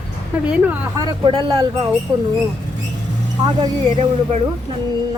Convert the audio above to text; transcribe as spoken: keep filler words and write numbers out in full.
ನಾವೇನು ಆಹಾರ ಕೊಡಲ್ಲ ಅಲ್ವಾ ಅವಕ್ಕೂ, ಹಾಗಾಗಿ ಎರೆಹುಳುಗಳು ನನ್ನ.